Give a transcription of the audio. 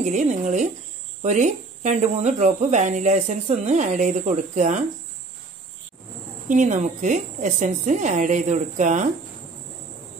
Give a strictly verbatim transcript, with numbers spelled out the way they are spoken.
നിങ്ങൾ ഒരു രണ്ട് മൂന്ന് drop vanilla essence ഒന്ന് ആഡ് ചെയ്ത് കൊടുക്കുക. ഇനി നമുക്ക് എസൻസ് ആഡ് ചെയ്ത് കൊടുക്കാം.